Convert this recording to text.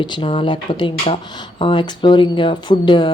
చూపించిన, లేకపోతే ఇంకా ఎక్స్ప్లోరింగ్ ఫుడ్.